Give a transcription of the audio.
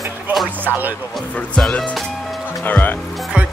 Fruit salad. Fruit salad. All right. Coke.